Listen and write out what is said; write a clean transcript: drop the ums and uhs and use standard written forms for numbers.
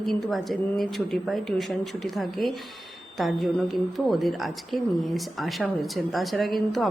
কিন্তু বাচ্চাদের ছুটি পায়, টিউশন ছুটি থাকে, তার জন্য কিন্তু ওদের আজকে নিয়ে আসা হয়েছে। তাছাড়া কিন্তু।